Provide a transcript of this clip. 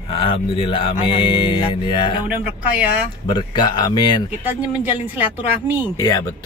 Alhamdulillah, amin. Alhamdulillah. Ya. Mudah-mudahan berkah ya. Berkah, amin. Kita menjalin silaturahmi. Iya, betul.